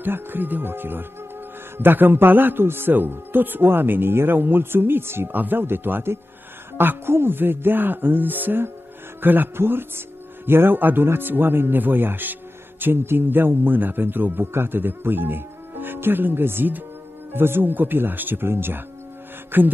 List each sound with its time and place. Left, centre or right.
0.0 s speech: right